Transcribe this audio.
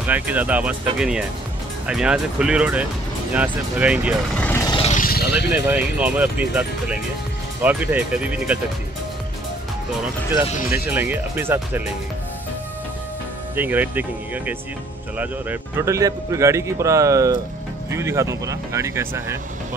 भगाए के ज़्यादा आवाज़ करके नहीं आए। अब यहाँ से खुली रोड है, यहाँ से भगाएंगे और ज़्यादा भी नहीं भगाएंगे, नॉर्मल अपने हिसाब से चलेंगे। रॉकेट है, कभी भी निकल सकती है, तो रॉकेट के हिसाब से नहीं चलेंगे, अपने हिसाब से चलेंगे। जाएंगे राइट देखेंगे क्या कैसी है, चला जाओ राइट। टोटली आपको पूरी गाड़ी की पूरा व्यू दिखाता हूँ, पूरा गाड़ी कैसा है।